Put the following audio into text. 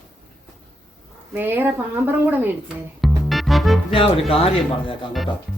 വേറെ പാമ്പറും കൂടെ മേടിച്ചേരെ. ഞാൻ ഒരു കാര്യം പറഞ്ഞേക്കാം കേട്ടോ.